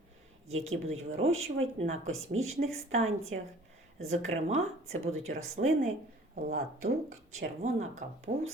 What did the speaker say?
які будуть вирощувати на космічних станціях. Зокрема, це будуть рослини латук, червона капуста.